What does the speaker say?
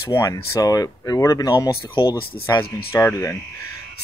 1, so it would have been almost the coldest this has been started in.